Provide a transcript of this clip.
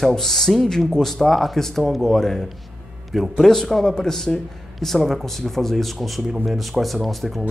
Sim de encostar. A questão agora é pelo preço que ela vai aparecer e se ela vai conseguir fazer isso consumindo menos, quais serão as tecnologias.